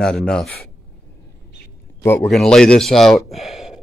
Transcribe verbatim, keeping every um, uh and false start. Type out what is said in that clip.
Not enough. But we're gonna lay this out.